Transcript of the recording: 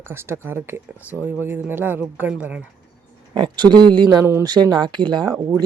ಕಷ್ಟ ಖಾರಕ್ಕೆ. ಸೊ ಇವಾಗ ಇದನ್ನೆಲ್ಲ ರುಬ್ಕೊಂಡು ಬರೋಣ. ಆ್ಯಕ್ಚುಲಿ ಇಲ್ಲಿ ನಾನು ಹುಣ್ಸೆಹಣ್ಣು ಹಾಕಿಲ್ಲ, ಹುಳಿ.